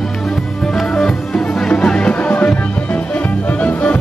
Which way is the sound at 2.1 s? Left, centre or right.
Left.